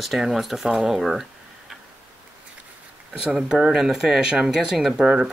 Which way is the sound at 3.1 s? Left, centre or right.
Centre.